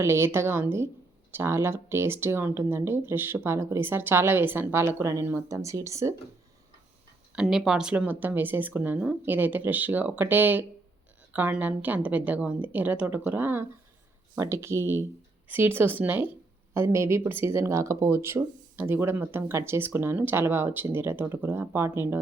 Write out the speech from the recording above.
లేతగా ఉంది, చాలా టేస్టీగా ఉంటుందండి ఫ్రెష్ పాలకూర. ఈసారి చాలా వేసాను పాలకూర నేను, మొత్తం సీడ్స్ అన్ని పార్ట్స్లో మొత్తం వేసేసుకున్నాను. ఇదైతే ఫ్రెష్గా ఒకటే కాండానికి అంత పెద్దగా ఉంది. ఎర్ర తోటకూర వాటికి సీడ్స్ వస్తున్నాయి, అది మేబీ ఇప్పుడు సీజన్ కాకపోవచ్చు. అది కూడా మొత్తం కట్ చేసుకున్నాను. చాలా బాగా వచ్చింది ఎర్ర తోటకూర, పాట్ నిండా.